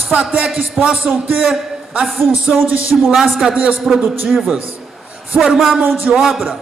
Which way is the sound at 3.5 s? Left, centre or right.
Right.